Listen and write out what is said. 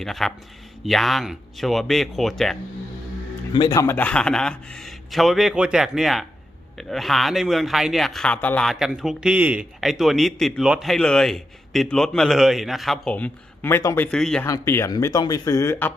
นะครับ ยาง Schwalbe Kojak ไม่ธรรมดานะ Schwalbe Kojak เนี่ย หาในเมืองไทยเนี่ยขาดตลาดกันทุกที่ ไอตัวนี้ติดรถให้เลย ติดรถมาเลยนะครับผมไม่ต้องไปซื้อยางเปลี่ยน ไม่ต้องไปซื้อ